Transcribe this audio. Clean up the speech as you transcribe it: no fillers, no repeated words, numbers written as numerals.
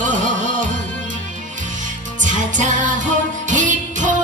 찾아온.